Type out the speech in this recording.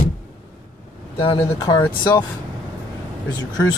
Down in the car itself, there's your cruise